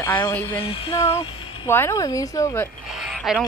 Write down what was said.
I don't even know. Well, I know what it means though, but I don't.